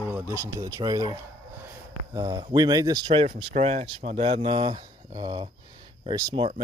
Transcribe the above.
Little addition to the trailer. We made this trailer from scratch, my dad and I. Very smart man.